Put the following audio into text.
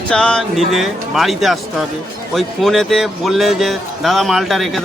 চা নিলে বাড়িতে আসতে হবে, ওই ফোনেতে বললে যে দাদা মালটা রেখে।